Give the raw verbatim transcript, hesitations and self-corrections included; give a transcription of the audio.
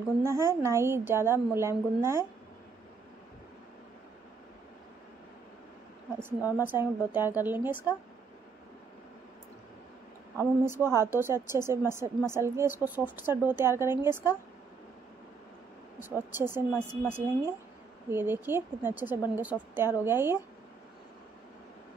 गूंदना है, ना ही ज़्यादा मुलायम गूंदना है। इस नॉर्मल साइज में डो तैयार कर लेंगे इसका। अब हम इसको हाथों से अच्छे से मस, मसल के इसको सॉफ्ट सा डो तैयार करेंगे इसका। इसको अच्छे से मस मसलेंगे। ये देखिए कितने अच्छे से बन के सॉफ्ट तैयार हो गया ये।